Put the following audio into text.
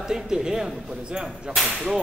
Tem terreno, por exemplo? Já comprou?